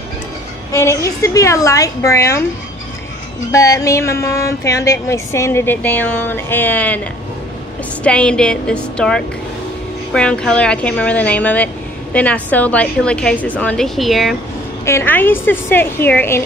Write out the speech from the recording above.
And it used to be a light brown, but me and my mom found it and we sanded it down and stained it this dark brown color. I can't remember the name of it. Then I sewed like pillowcases onto here. And I used to sit here and